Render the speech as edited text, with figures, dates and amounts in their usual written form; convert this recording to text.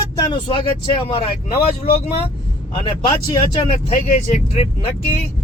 બધાનું સ્વાગત છે અમારા એક નવા જ વ્લોગમાં. અને પાછી અચાનક થઈ ગઈ છે એક ટ્રીપ નક્કી.